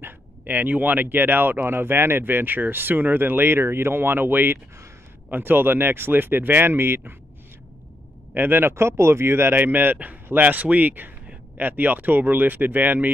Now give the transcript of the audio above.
and you want to get out on a van adventure sooner than later. You don't want to wait until the next Lifted Van Meet. And then a couple of you that I met last week at the October Lifted Van Meet.